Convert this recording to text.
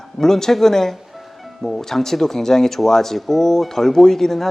물론 최근에 뭐 장치도 굉장히 좋아지고 덜 보이기는.